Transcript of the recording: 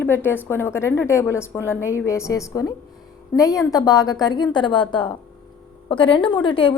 పెట్టేసుకొని ఒక 2 టేబుల్ స్పూన్ల నెయ్యి వేసేసుకొని, నెయ్యి అంతా బాగా కరిగిన తర్వాత ఒక 2-3 టేబుల్